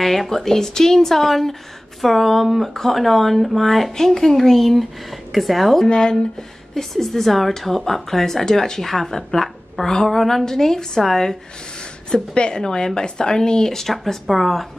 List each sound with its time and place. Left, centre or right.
0.0 s speech: centre
3.9 s speech: centre
4.4 s speech: centre
5.9 s a woman's voice: left
6.7 s speech: centre
12.4 s a woman's voice: left
13.7 s speech: centre